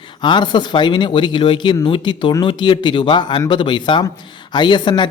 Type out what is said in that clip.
RSS 5-ന് ഒരു കിലോയ്ക്ക് 198 രൂപ 50 പൈസ. ISN.